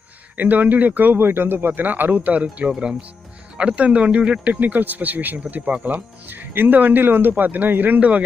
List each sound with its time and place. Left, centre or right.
0.3 s speech: right